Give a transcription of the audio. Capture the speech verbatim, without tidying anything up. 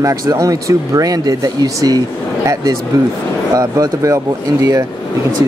Max. The only two branded that you see at this booth. Uh, both available in India. You can see.